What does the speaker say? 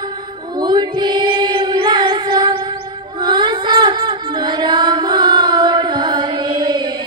ଉଠେ ଉଲ୍ଲାସ ହସ ନରମ ଓଠରେ।